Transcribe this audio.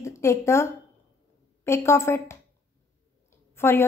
Take the pic of it for your.